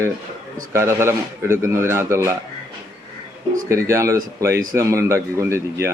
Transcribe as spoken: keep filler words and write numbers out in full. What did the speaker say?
നിസ്കാര സ്ഥലം എടുക്കുന്നതിനകത്തുള്ള നിസ്കരിക്കാനുള്ളൊരു പ്ലേസ് നമ്മൾ ഉണ്ടാക്കിക്കൊണ്ടിരിക്കുകയാണ്.